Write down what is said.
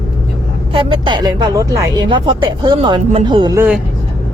เดี๋ยวหลัง แทบไม่แตะเลยป่ะรถไหลเองแล้วพอแตะเพิ่มหน่อยมันเหินเลย ใช่